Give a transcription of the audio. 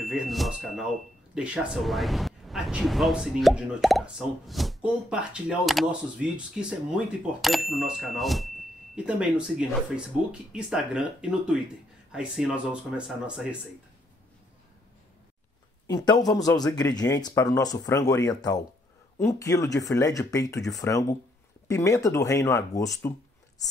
Inscrever no nosso canal, deixar seu like, ativar o sininho de notificação, compartilhar os nossos vídeos, que isso é muito importante para o nosso canal, e também nos seguir no Facebook, Instagram e no Twitter. Aí sim nós vamos começar a nossa receita. Então vamos aos ingredientes para o nosso frango oriental. 1 kg de filé de peito de frango, pimenta do reino a gosto,